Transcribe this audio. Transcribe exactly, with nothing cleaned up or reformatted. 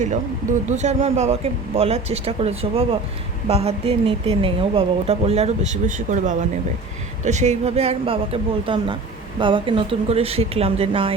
দু দু চারবার বাবাকে বলার চেষ্টা করেছে, ও বাবা, বা হাত দিয়ে নিতে নেই, ও বাবা ওটা বললে আরও বেশি বেশি করে বাবা নেবে। তো সেইভাবে আর বাবাকে বলতাম না। বাবাকে নতুন করে শিখলাম যে না।